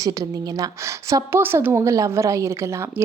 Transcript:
இருந்தீங்கன்னா, சப்போஸ் அது உங்கள் லவ்வராக இருக்கலாம்.